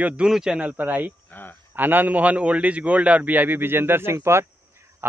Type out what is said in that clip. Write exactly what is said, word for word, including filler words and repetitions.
दोनों चैनल पर आई, हाँ। Anand Mohan old is gold और B I B Vijendra Singh पर।